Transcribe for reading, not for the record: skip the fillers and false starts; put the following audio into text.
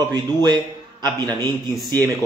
Proprio i due abbinamenti insieme.